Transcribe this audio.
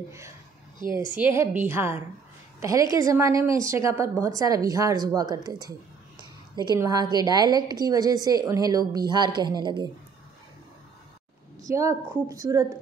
Yes, ये है बिहार। पहले के ज़माने में इस जगह पर बहुत सारा विहार हुआ करते थे, लेकिन वहाँ के डायलेक्ट की वजह से उन्हें लोग बिहार कहने लगे। क्या खूबसूरत।